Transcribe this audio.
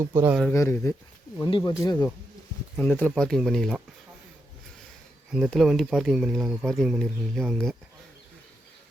சூப்பராக அழகாக இருக்குது. வண்டி பார்த்தீங்கன்னா இதோ அந்த இடத்துல பார்க்கிங் பண்ணிக்கலாம். அந்த இடத்துல வண்டி பார்க்கிங் பண்ணிக்கலாம். அங்கே பார்க்கிங் பண்ணியிருக்கீங்க இல்லையா, அங்கே.